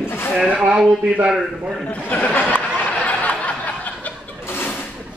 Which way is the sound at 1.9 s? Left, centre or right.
Left.